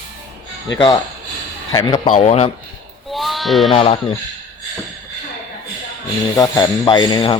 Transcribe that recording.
นี่ก็ แถมกระเป๋านะครับ เออ น่ารักนี่ อันนี้ก็แถมใบนึงนะครับ